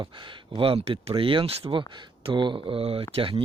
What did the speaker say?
Вам підприємство, то тягніть.